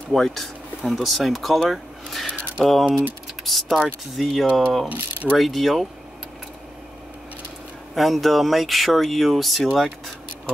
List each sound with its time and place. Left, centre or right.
0.1 s speech: centre
4.8 s speech: right
5.4 s speech: centre
7.9 s speech: centre